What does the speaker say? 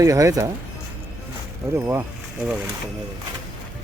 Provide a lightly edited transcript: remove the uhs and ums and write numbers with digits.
आहेच हा. अरे वा, हे बघा मित्रांनो, हे बघा.